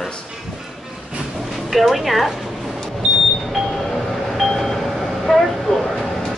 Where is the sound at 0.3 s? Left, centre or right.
Centre.